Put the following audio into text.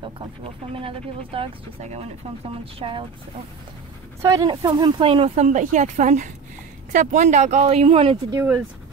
Feel comfortable filming other people's dogs, just like I wouldn't film someone's child. So I didn't film him playing with them, but he had fun. Except one dog, all he wanted to do was